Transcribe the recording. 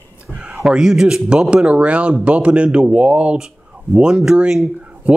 Are you just bumping around, bumping into walls, wondering